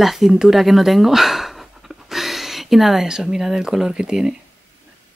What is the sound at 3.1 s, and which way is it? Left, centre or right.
Speech, centre.